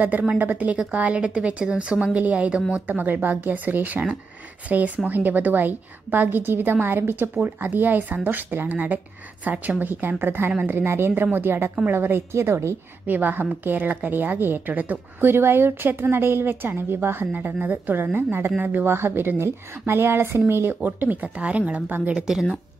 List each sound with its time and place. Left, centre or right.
0.4 s a woman's voice: right
2.9 s a woman's voice: right
13.0 s a woman's voice: right
17.3 s a woman's voice: right
22.1 s speech: centre